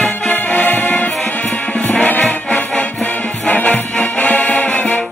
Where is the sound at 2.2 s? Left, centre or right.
Left.